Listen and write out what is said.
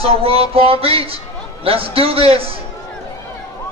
So Royal Palm Beach, let's do this.